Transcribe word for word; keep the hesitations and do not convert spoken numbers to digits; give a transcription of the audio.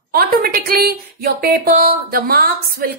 Automatically your paper, the marks will